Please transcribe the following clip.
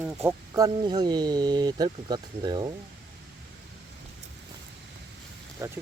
곡간형이 될 것 같은데요. 자, 지금.